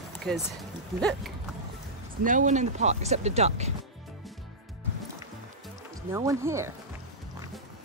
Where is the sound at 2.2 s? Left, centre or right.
Right.